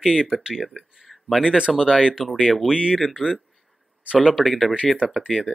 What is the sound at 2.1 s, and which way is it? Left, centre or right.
Speech, centre.